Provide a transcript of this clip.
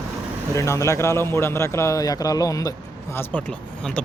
200 ఎకరాలు 300 ఎకరాల్లో ఉంది హాస్పిటల్. అంత.